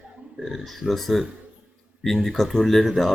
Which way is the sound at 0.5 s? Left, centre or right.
Centre.